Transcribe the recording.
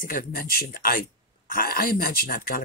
Think I've mentioned, I imagine I've got